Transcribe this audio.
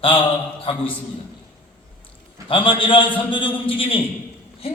나아가고 있습니다. 다만 이러한 선도적 움직임이